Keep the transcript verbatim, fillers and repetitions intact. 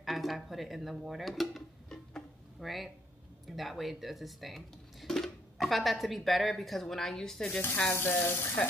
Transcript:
As I put it in the water, right? That way it does its thing. I found that to be better because when I used to just have the cut